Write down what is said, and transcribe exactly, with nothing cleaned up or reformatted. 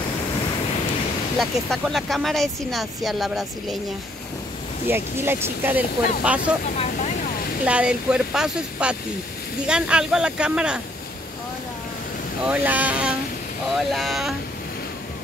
La que está con la cámara es Inacia, la brasileña. Y aquí la chica del cuerpazo. La del cuerpazo es Patty. Digan algo a la cámara. Hola. Hola. Hola.